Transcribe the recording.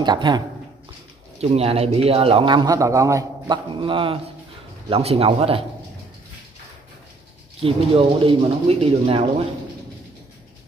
Cặp ha. Chung nhà này bị lọn âm hết bà con ơi, bắt nó lọn xì ngầu hết rồi. Chim nó vô nó đi mà nó không biết đi đường nào luôn á.